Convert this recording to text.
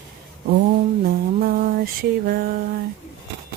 ओम नमः शिवाय.